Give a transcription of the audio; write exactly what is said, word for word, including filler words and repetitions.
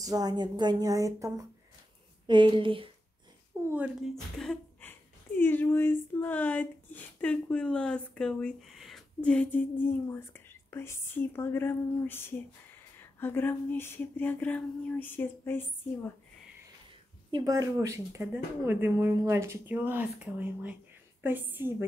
Занят, гоняет там Элли. Орличка, ты ж мой сладкий, такой ласковый. Дядя Дима, скажи спасибо огромнющее, огромнющее, преогромнющее спасибо. И Барошенька, да? Вот и мой мальчик, и ласковый мой. Спасибо.